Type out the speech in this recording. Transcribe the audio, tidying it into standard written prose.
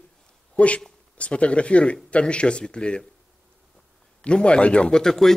Хочешь, сфотографируй, там еще светлее. Ну, маленький. Пойдем. Вот такой.